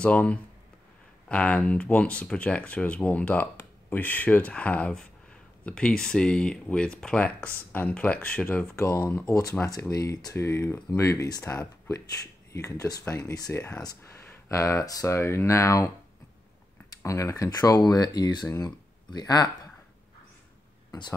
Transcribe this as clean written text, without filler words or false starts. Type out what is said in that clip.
On, and once the projector has warmed up, we should have the PC with Plex, and Plex should have gone automatically to the Movies tab, which you can just faintly see it has. So now I'm going to control it using the app. And so